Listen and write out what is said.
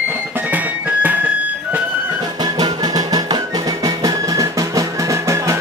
(no speech)